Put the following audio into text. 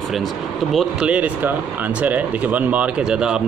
तो बहुत क्लियर इसका आंसर है। देखिए 1 मार्क है, ज़्यादा आपने।